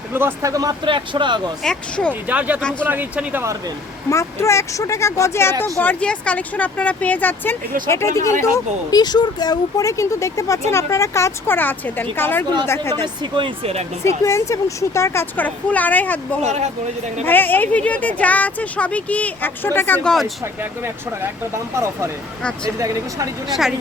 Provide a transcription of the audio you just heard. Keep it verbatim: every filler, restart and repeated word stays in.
এগুলো গজ থাকবে মাত্র একশো টাকা গজ। একশো। জি, যার যতটুকু লাগে ইচ্ছা নিতে পারবেন। মাত্র একশো টাকা গজে এত গর্জিয়াস কালেকশন আপনারা পেয়ে যাচ্ছেন। এটাতে কিন্তু টিস্যুর উপরে কিন্তু দেখতে পাচ্ছেন আপনারা কাজ করা আছে। দেন কালারগুলো দেখা দেন, সিকোয়েন্সের একদম সিকোয়েন্স এবং সুতার কাজ করা, ফুল আড়াই হাত বহর। ভাইয়া এই ভিডিওতে যা আছে সবই কি একশো টাকা গজ? থাকবে একদম একশো টাকা, একবার বাম্পার অফারে। আচ্ছা। এই যে দেখেন এগুলো শাড়ির জন্য। শাড়ি।